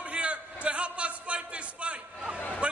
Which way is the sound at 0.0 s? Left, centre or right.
Right.